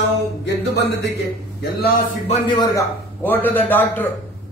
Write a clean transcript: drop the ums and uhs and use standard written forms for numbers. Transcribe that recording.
ನಾವು ಗೆದ್ದು ಬಂದದ್ದಕ್ಕೆ ಎಲ್ಲಾ ಸಿಬ್ಬಂದಿ ವರ್ಗ, ಕೋಟದ ಡಾಕ್ಟರ್.